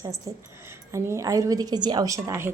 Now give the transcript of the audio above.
असतात आणि आयुर्वेदिक जी औषधं आहेत.